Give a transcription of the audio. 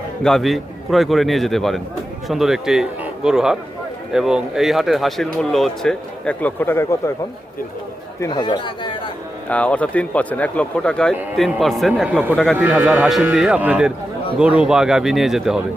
গাভী ক্রয় করে নিয়ে যেতে পারেন। সুন্দর একটি গরু হাট এবং এই হাটের হাসিল মূল্য হচ্ছে 1 লক্ষ টাকায় কত এখন? 3000, অর্থাৎ 3%। 1 লক্ষ টাকায় 3%, 1 লক্ষ টাকায় 3000 হাসিল দিয়ে আপনাদের গরু বা গাভী নিয়ে যেতে হবে।